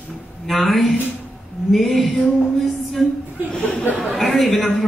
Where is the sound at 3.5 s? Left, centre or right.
Centre.